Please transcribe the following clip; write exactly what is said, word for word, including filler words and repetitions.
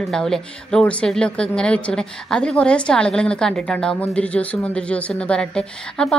ഉണ്ടാവില്ലേ, റോഡ് സൈഡിലൊക്കെ ഇങ്ങനെ വെച്ചിക്കണേ. അതിൽ കുറേ സ്റ്റാളുകൾ നിങ്ങൾ കണ്ടിട്ടുണ്ടാവും, മുന്തിരി ജ്യൂസ് മുന്തിരി ജ്യൂസ് എന്ന് പറഞ്ഞിട്ട്. അപ്പോൾ.